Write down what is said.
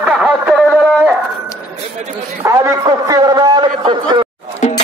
हात चढवलेला आहे आणि कुस्ती दरम्यान कुस्ती.